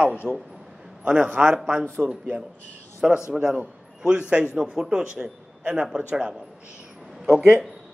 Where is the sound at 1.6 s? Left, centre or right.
Centre.